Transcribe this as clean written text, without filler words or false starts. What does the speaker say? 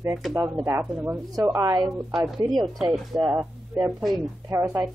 Vents above in the bathroom. So I videotaped they're putting parasites.